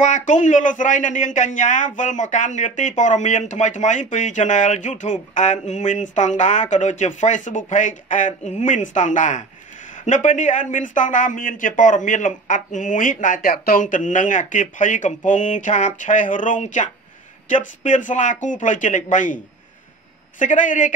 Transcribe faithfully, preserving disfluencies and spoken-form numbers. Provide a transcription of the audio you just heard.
វាគមន៍លោកលោកស្រីអ្នកនាងកញ្ញាវិលមកកាន់នាទីព័ត៌មានថ្មីថ្មីពី Channel YouTube Admin Standard ក៏ដូចជា Facebook Page Admin Standard។ នៅពេលនេះ Admin Standard មានជាព័ត៌មានលម្អិតមួយដែលតាក់ទងទៅនឹងអគ្គិភ័យកំពុងឆាបឆេះរោងចក្រជិតស្ពានស្លាគូផ្លូវជាតិលេខបី។ សេចក្តីរាយ